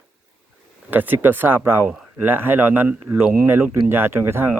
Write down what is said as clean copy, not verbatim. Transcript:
กระซิบกระซาบเรา และให้เรานั้นหลงในโลกดุนยาจนกระทั่ง